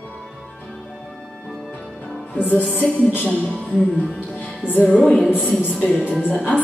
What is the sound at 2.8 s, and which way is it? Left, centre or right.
Speech, left.